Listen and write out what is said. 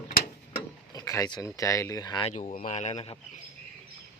ใครสนใจหรือหาอยู่มาแล้วนะครับ